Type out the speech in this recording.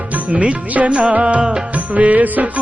నిచ్చెన వేసుకు.